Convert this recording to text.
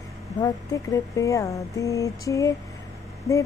भक्ति कृपया दीजिए।